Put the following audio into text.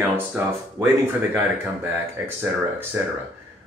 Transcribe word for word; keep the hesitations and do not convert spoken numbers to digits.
Out stuff, waiting for the guy to come back, et cetera, et cetera.